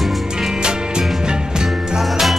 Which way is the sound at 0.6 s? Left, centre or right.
Centre.